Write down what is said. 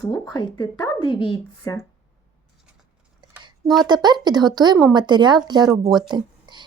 Слухайте та дивіться. Ну а тепер підготуємо матеріал для роботи.